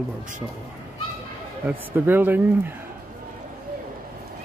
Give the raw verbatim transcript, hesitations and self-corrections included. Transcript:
So that's the building.